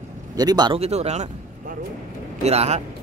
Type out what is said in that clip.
Jadi baru gitu relna? Baru. Iraha?